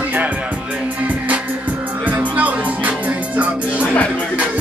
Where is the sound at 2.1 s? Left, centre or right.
Right.